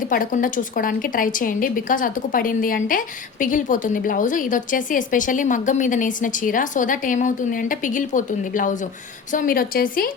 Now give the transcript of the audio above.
పడకుండా చూసుకోవడానికి ట్రై చేయండి. Because అతుకు పడింది అంటే పిగిలిపోతుంది బ్లౌజ్. ఇది వచ్చేసి ఎస్పెషల్లీ మగ్గం మీద నేసిన చీర. సో that ఏమవుతుంది అంటే పిగిలిపోతుంది బ్లౌజు. సో మీరు వచ్చేసి